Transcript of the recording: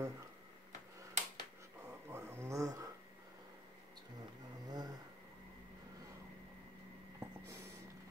Just put that right on there. Turn that down there.